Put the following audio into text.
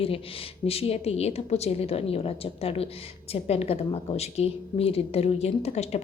మీరే. నిషి అయితే ఏ తప్పు చేయలేదు అని యువరాజ్ చెప్తాడు. చెప్పాను కదమ్మా కౌశికి, మీరిద్దరూ ఎంత కష్టపడి.